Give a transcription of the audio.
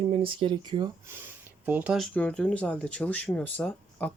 Girmeniz gerekiyor. Voltaj gördüğünüz halde çalışmıyorsa.